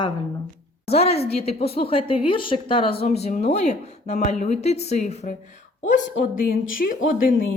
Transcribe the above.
Правильно. Зараз, діти, послухайте віршик та разом зі мною намалюйте цифри. Ось один чи одиниця.